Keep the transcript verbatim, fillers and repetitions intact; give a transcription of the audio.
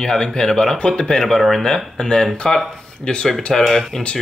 You're having peanut butter. Put the peanut butter in there and then cut your sweet potato into